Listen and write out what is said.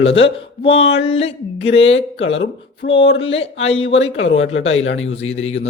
ഉള്ളത്. വാളില് ഗ്രേ കളറും ഫ്ലോറിലെ ഐവറി കളറുമായിട്ടുള്ള ടൈലാണ് യൂസ് ചെയ്തിരിക്കുന്നത്.